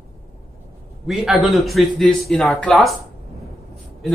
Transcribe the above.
We are going to treat this in our class.